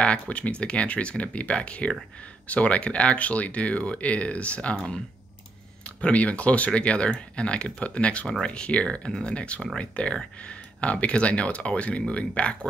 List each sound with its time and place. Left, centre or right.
0.0 s speech: left
5.9 s speech: left